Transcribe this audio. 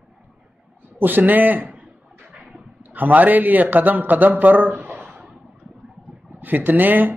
उसने हमारे लिए कदम कदम पर फितने।